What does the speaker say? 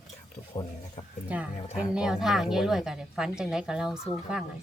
ครับทุกคนนะครับเป็น จ้า แนวทาง เป็นแนวทางยายรวยก็ได้ฝันจังไดก็เล่าสู่ฟัง.